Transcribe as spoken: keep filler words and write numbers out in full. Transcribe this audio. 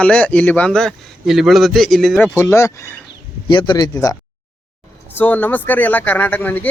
ಇಲ್ಲಿ ಬಂದ ಇಲ್ಲಿ ಬೀಳ್ದೈತಿ. ಇಲ್ಲಿದ್ರೆ ಫುಲ್ ಎತ್ತರ ಐತಿದ. ಸೊ ನಮಸ್ಕಾರ ಎಲ್ಲ ಕರ್ನಾಟಕ ಮಂದಿಗೆ.